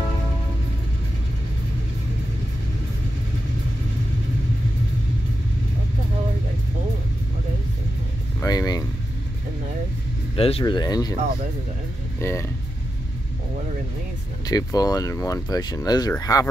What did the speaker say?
What the hell are they pulling? What is in there? What do you mean? In those? Those were the engines. Oh, those are the engines? Yeah. Well, what are in these then? Two pulling and one pushing. Those are hopper.